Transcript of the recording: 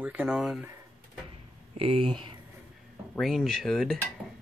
Working on a Rangehood.